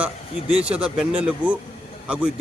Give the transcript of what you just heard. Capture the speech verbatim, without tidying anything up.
ಈ ದೇಶದ ಬೆನ್ನೆಲುಬು ಹಾಗೂ ಈ.